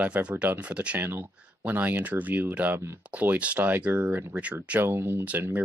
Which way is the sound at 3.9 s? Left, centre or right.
Right.